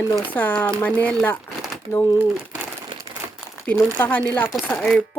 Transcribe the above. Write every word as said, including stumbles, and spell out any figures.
Ano, sa Manila nung pinuntahan nila ako sa airport.